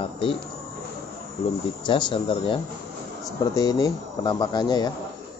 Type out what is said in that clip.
Mati, belum dicas senternya. Seperti ini penampakannya ya.